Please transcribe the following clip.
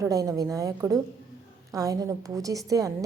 వినాయకుడు. ఆయనను పూజిస్తే అన్ని.